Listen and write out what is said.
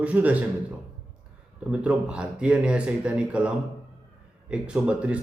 તો શું થશે મિત્રો? તો મિત્રો, ભારતીય ન્યાય સંહિતાની કલમ 132.